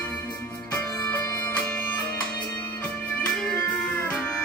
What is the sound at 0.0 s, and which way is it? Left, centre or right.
Music, centre.